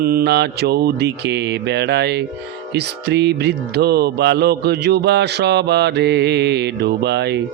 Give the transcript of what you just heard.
কন্যা চৌদিকে বেড়ায়, স্ত্রী বৃদ্ধ বালক যুবা সবারে ডুবায়।